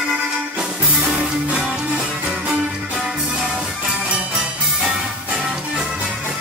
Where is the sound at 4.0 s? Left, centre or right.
Right.